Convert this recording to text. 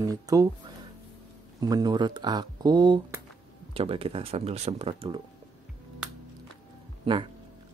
Itu menurut aku, coba kita sambil semprot dulu. Nah,